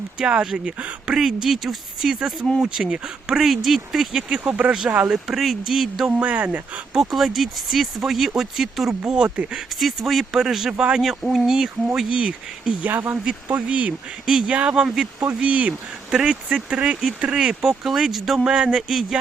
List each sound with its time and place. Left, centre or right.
0.2 s speech: centre
4.4 s speech: right
5.0 s speech: centre
6.2 s speech: right
6.9 s speech: centre
9.0 s speech: centre
9.8 s speech: centre
11.2 s speech: centre
11.9 s speech: centre
12.8 s speech: right
13.2 s speech: right
14.3 s speech: centre